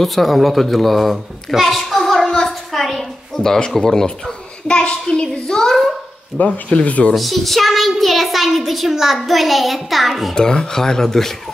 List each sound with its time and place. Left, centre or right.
0.0 s a child's voice: centre
2.4 s a sound: centre
3.8 s a child's voice: centre
6.3 s speech: left
7.2 s a child's voice: centre
10.3 s speech: centre